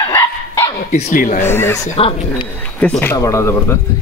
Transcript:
इसलिए लाया हूँ मैं इसे। कुत्ता बड़ा ज़बरदस्त।